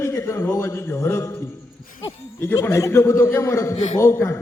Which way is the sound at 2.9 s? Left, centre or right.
Left.